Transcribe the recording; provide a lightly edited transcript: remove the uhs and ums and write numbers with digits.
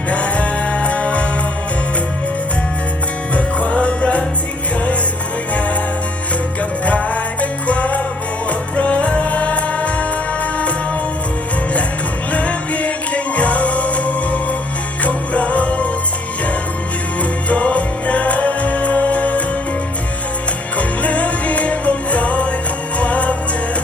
แล้ว เมื่อความรักที่เคยสวยงามกลับกลายเป็นความปวดร้าว และคงเหลือเพียงแค่เงา ของเราที่ยังอยู่ตรงนั้น คงเหลือเพียงร่องรอยของความเจ็บ